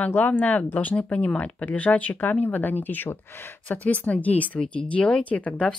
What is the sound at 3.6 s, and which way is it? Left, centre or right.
Speech, left.